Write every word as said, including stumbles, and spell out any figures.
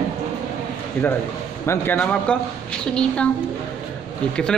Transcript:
इधर आइए। मैम, क्या नाम है आपका? सुनीता। ये कितने?